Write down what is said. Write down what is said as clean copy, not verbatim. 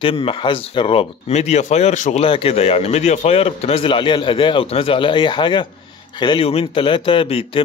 حذف الرابط. MediaFire شغلها كده، يعني MediaFire بتنزل عليها الأداة أو تنزل عليها اي حاجة، خلال يومين ثلاثة بيتم.